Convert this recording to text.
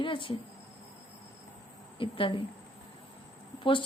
ঠিক আছে, ইত্যাদি।